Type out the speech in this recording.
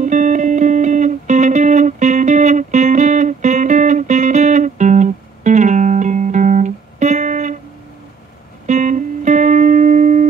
(no speech)